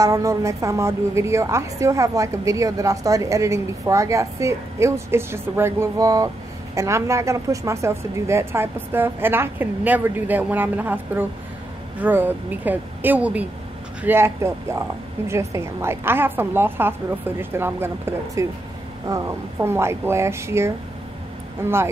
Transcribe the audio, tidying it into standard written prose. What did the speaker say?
I don't know the next time I'll do a video. I still have like a video that I started editing before I got sick. It's just a regular vlog, and I'm not gonna push myself to do that type of stuff. And I can never do that when I'm in the hospital drug, because it will be jacked up, y'all. I'm just saying, like, I have some lost hospital footage that I'm gonna put up too, from like last year, and like.